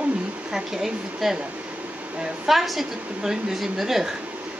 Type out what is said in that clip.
Niet, ga ik je even vertellen. Vaak zit het probleem dus in de rug.